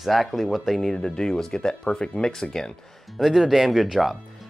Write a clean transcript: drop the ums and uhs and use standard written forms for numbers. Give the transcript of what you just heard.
Exactly what they needed to do was get that perfect mix again. And they did a damn good job.